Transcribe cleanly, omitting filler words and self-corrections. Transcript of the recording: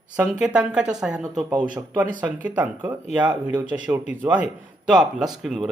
संकेतांकाच्या सहाय्यानं तो पाहू शकतो आणि संकेतांक या व्हिडिओच्या शेवटी जो आहे तो आपला स्क्रीनवर.